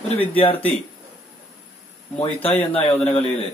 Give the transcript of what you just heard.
ഒരു വിദ്യാർത്ഥി മൊയ്തായ് എന്ന ആയോധന കലയിൽ